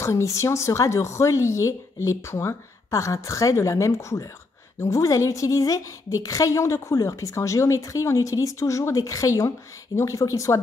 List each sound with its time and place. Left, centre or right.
0.0 s a woman's voice: left